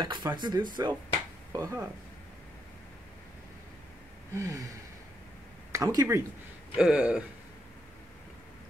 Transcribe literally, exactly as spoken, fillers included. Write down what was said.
Sacrificing himself for her. Hmm. I'm gonna keep reading. Uh.